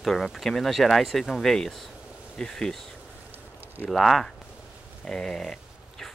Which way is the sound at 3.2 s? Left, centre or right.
Right.